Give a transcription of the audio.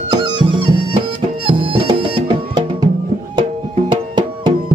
(no speech)